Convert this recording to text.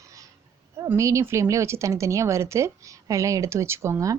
Medium ஃப்ளேம்லேயே வச்சு தனித்தனியாக வறுத்து எல்லாம் எடுத்து வச்சுக்கோங்க.